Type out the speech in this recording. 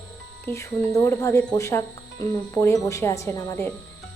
কি সুন্দরভাবে পোশাক পরে বসে আছেন আমাদের।